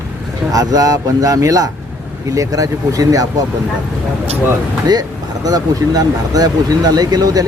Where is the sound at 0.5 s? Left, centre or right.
Right.